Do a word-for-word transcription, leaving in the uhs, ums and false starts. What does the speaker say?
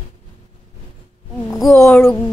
Go.